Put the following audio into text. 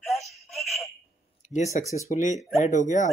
ये successfully add हो गया।